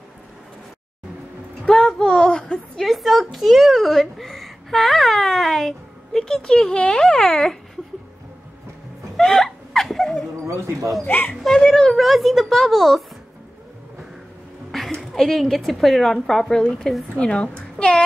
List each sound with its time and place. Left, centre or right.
1.7 s a woman's voice: centre
9.1 s laughter: centre
10.4 s speech: right
11.1 s a child's voice: left
11.4 s speech: centre
14.7 s a woman's voice: centre